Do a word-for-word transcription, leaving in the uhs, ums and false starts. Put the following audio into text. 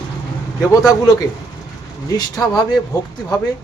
দেবতাগুলোকে নিষ্ঠাভাবে, ভক্তিভাবে।